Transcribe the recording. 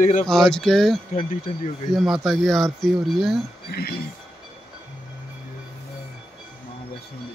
आज के ठंडी ठंडी हो गई। ये माता की आरती हो रही है।